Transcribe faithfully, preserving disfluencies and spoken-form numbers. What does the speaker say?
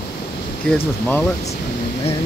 Kids with mullets. I mean, man.